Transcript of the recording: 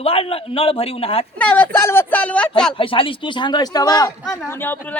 वाळ नळ भरीव ना हात. नाही बा, चाल वा, चाल वा, चाल. है सालीस तू सांगस तवा. हा ना. पुण्या अब्रूला.